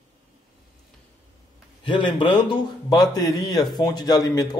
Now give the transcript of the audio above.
Relembrando, bateria, fonte de alimento.